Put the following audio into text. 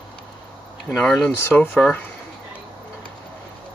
In Ireland so far.